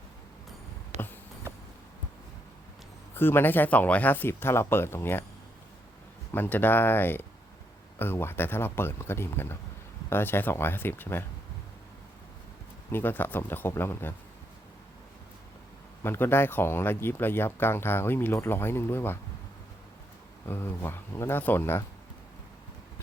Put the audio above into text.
คือมันให้ใช้250ถ้าเราเปิดตรงเนี้ย มันจะได้ เออว่ะ แต่ถ้าเราเปิดมันก็ดีเหมือนกันเนาะ เราจะใช้250ใช่ไหม นี่ก็สะสมจะครบแล้วเหมือนกัน มันก็ได้ของระยิบระยับกลางทาง เฮ้ย มีรถ100ด้วยว่ะ เออว่ะ มันก็น่าสนนะ